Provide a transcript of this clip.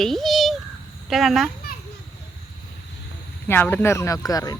കണ്ണ ഞാൻ അവിടെ നിന്ന് എറിഞ്ഞു നോക്കുക അറിയും.